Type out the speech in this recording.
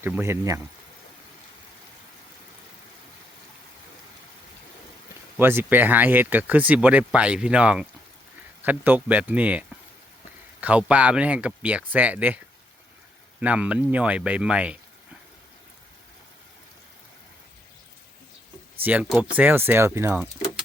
จนบ่เห็นหยัง ว่าสิไปหาเห็ดก็คือสิบ่ได้ไปพี่น้อง คันตกแบบนี้ เข้าป่ามันแฮ่งกะเปียกแซะเด้ น้ำมันย้อยใบไม้ เสียงกบแซวๆ พี่น้อง